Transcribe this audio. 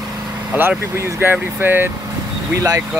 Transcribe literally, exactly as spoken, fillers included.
A lot of people use gravity fed. We like uh,